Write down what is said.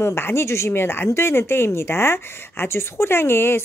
많이 주시면 안 되는 때입니다. 아주 소량의.